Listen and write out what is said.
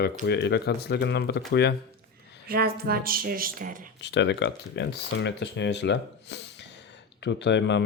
Brakuje. Ile kart z Legend nam brakuje? Raz, dwa, trzy, cztery. Cztery karty, więc w sumie też nie jest źle. Tutaj mamy.